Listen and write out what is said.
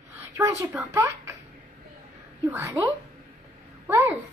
You want your belt back? You want it? Well,